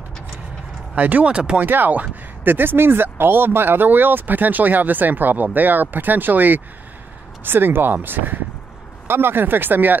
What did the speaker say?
I do want to point out that this means that all of my other wheels potentially have the same problem. They are potentially sitting bombs. I'm not going to fix them yet.